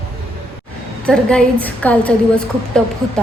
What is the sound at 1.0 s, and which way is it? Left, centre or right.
A woman's voice, centre.